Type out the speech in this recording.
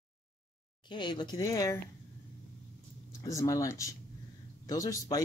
Okay, looky there. This is my lunch. Those are spicy.